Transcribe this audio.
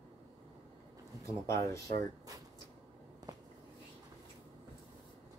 Come up out of the shirt.